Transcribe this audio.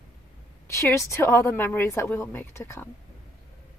Cheers to all the memories that we will make to come.